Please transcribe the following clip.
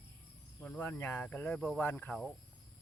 มันว่านหญ้าก็เลยบ่หว่านเขา